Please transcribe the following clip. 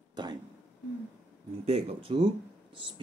Time. Min pek loh chu speed.